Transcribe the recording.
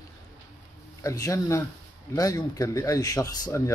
الجنة لا يمكن لأي شخص أن